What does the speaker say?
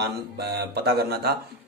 पता करना था।